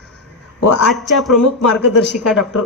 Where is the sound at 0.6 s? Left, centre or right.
Left.